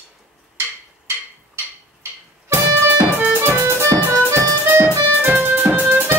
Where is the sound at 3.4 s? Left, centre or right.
Right.